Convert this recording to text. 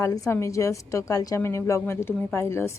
कालच आम्ही जस्ट कालच्या मिनी ब्लॉगमध्ये तुम्ही पाहिलं.